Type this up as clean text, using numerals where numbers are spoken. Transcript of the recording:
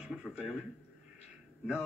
For failing? No.